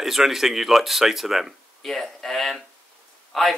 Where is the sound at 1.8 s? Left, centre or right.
Centre.